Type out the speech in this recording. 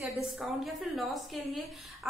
या डिस्काउंट या फिर लॉस के लिए।